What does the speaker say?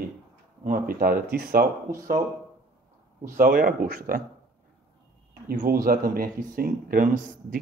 Uma pitada de sal. O sal é a gosto, tá? E vou usar também aqui 100 gramas de